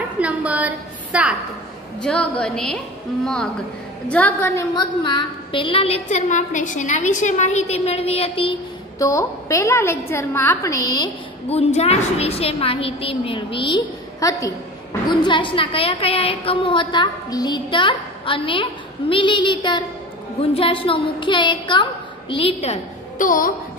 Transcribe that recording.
પાઠ નંબર 7, જગ અને મગ. જગ અને મગમાં પહેલા લેક્ચરમાં આપણે શેના વિશે માહિતી મેળવી હતી? તો પહેલા લેક્ચરમાં આપણે ગુંજાશ વિશે માહિતી મેળવી હતી. ગુંજાશના કયા કયા એકમો હતા? લીટર અને મિલીલીટર. ગુંજાશનો મુખ્ય એકમ લીટર. તો